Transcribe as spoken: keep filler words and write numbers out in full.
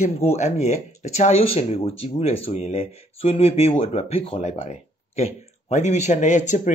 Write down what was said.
Kim Go Eun ရဲ့တခြားရုပ်ရှင်တွေကိုကြည့်ဖူးတယ်ဆိုရင်လည်းဆွေးနွေးပေးဖို့အတွက်ဖိတ်ခေါ်လိုက်ပါတယ်။ကဲ Y T V Channel ရဲ့ချစ်ပ